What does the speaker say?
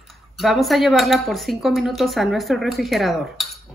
Vamos a llevarla por 5 minutos a nuestro refrigerador.